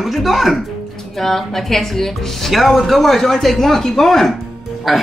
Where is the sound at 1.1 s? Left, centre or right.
Centre.